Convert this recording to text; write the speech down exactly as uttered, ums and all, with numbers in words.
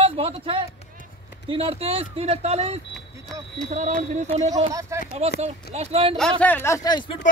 बहुत अच्छे। तीन अड़तीस, तीन इकतालीस, तीसरा राउंड फिनिश होने को। शाबाश, last round, last है, लास्ट है, स्पीड।